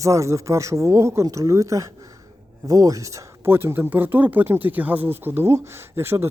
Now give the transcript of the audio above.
Завжди в першу вологу контролюйте вологість, потім температуру, потім тільки газову складову, якщо до